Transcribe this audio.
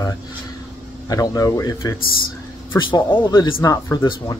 I don't know if it's, first of all, all of it is not for this one.